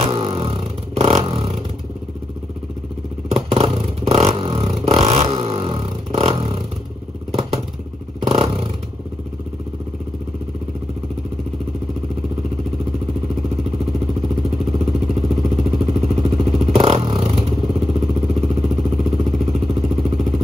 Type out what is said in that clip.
(no speech)